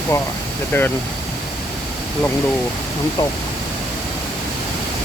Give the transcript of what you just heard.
ก็จะเดิน ลงดูน้ำตก